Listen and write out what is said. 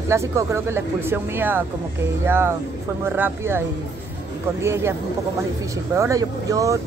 El clásico, creo que la expulsión mía como que ya fue muy rápida y con 10 ya es un poco más difícil. Pero ahora yo